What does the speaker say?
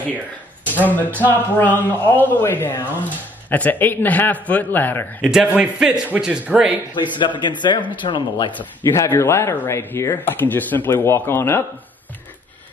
Here. From the top rung all the way down. That's an 8.5 foot ladder. It definitely fits, which is great. Place it up against there. Let me turn on the lights. You have your ladder right here. I can just simply walk on up.